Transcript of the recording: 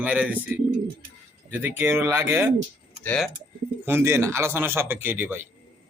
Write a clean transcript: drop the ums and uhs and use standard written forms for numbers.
মেরে দিছি। যদি কেউ লাগে তে ফোন দিয়ে না, আলোচনা সাপেক্ষে এটি ভাই।